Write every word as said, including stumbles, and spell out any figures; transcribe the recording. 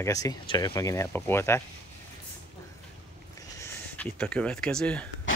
Megeszi, a csajok megint elpakolták. Itt a következő.